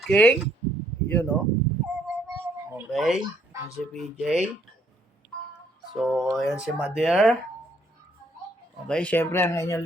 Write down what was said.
King. Yun, oh. Okay. Yan si PJ. So, ayan si Mader. Okay, syempre ang inyong